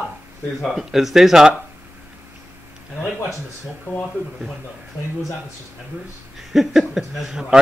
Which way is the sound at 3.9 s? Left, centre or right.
Left.